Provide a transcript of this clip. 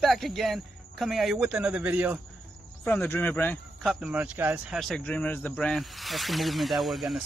Back again, coming at you with another video from the Dreamer brand. Cop the merch, guys. Hashtag Dreamer is the brand. That's the movement that we're gonna